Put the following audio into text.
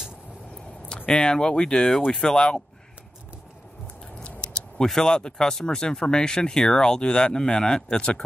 And what we do, we fill out the customer's information here. I'll do that in a minute. It's a